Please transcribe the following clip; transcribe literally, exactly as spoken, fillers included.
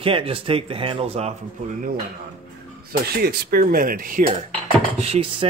Can't just take the handles off and put a new one on. So she experimented here. She sent